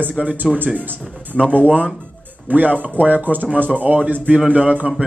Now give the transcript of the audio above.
Basically two things. Number one, we acquire customers for all these billion-dollar companies.